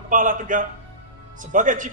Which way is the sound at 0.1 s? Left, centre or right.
Right.